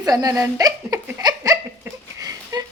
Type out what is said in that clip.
అన్నానంటే.